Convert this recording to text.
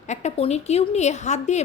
একটা পনির কিউব নিয়ে হাত দিয়ে